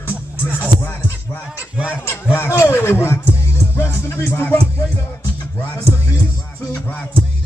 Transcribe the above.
Rock, rock, rock, rock, Oh, rock. Rest in peace to Rock Raider. Rest in peace to Rock.